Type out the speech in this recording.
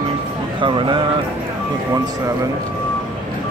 We'll cover that with 1-7.